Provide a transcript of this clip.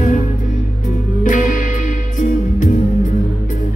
You belong to me.